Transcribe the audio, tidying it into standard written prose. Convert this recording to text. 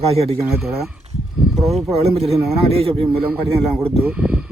காசு கட்டிக்கணும் நேரத்தோட. அப்புறம் எலும்பு சொன்னாங்க. நாங்கள் டிஎஸ்பி மூலம் கடிதம் எல்லாம் கொடுத்து.